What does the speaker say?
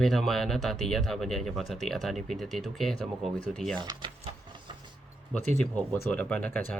dhammā anattāti yadā paññāya passati, atha nibbindati dukkhe, esa maggo visuddhiyā. บทที่ 16 บทสวดอปัณณกชา